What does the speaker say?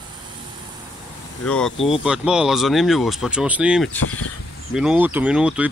I ova klupa je mala zanimljivost, pa ćemo snimiti minutu, minutu i